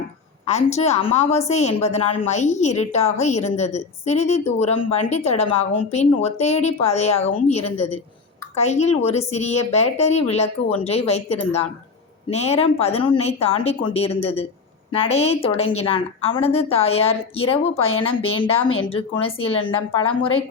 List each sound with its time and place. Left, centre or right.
0.4 s a woman's voice: left